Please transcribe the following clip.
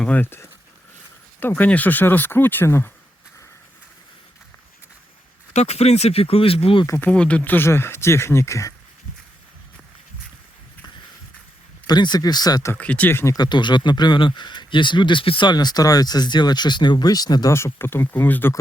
Понимаєте? Там, звісно, ще розкручено. Так, в принципі, колись було і по поводу теж техніки. В принципі, все так. І техніка теж. От, наприклад, є люди, спеціально стараються зробити щось необичне, да, щоб потім комусь доказати.